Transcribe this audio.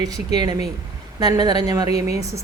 രക്ഷിക്കണമേ. നന്മ നിറഞ്ഞ മറിയമേ.